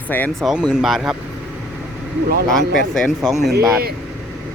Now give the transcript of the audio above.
120,000 บาทครับ 1,820,000 บาท